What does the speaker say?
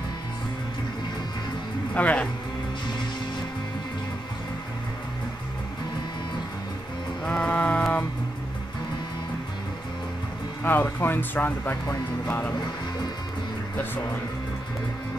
Okay. Oh, the coin's surrounded by coins in the bottom. This one.